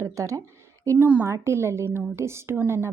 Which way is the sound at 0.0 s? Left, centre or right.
Right.